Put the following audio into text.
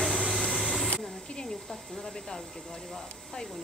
綺麗に2つ並べてあるけど、あれは最後に。